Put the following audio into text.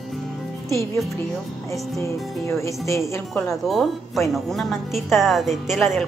Tibio, frío, el colador, bueno, una mantita de tela de algodón.